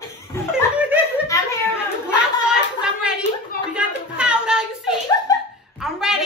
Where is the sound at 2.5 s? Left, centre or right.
Centre.